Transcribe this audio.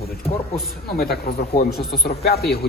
Будуть корпус. Ну, ми так розраховуємо, що 145-й.